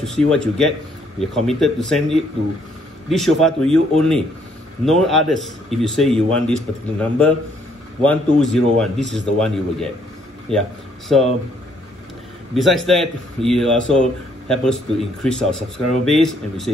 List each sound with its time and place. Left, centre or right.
0.0 s speech: centre
12.5 s speech: centre